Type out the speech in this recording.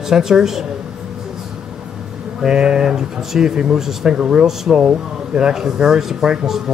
Sensors, and you can see if he moves his finger real slow, it actually varies the brightness of the